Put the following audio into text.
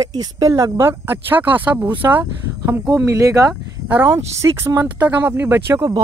इस पे लगभग अच्छा खासा भूसा हमको मिलेगा। अराउंड 6 मंथ तक हम अपनी बच्चे को।